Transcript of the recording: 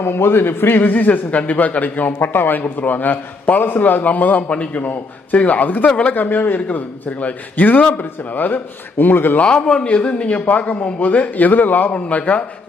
போகும்போது free registration கண்டிப்பாக கிடைக்கும், பட்டா வாங்கி கொடுத்துருவாங்க. பழசுல அது நம்ம தான் பண்ணிக்கணும், சரிங்களா? அதுக்கு தான் விலை கம்மியாகவே இருக்கிறது, சரிங்களா? இதுதான் பிரச்சனை. அதாவது உங்களுக்கு லாபம் எதுன்னு நீங்கள் பார்க்க போகும்போது எதில் லாபம்னாக்கா